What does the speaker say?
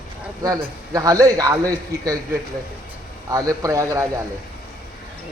झालं झालंय, आलंय की काय भेटलंय, आलं प्रयागराज आलं.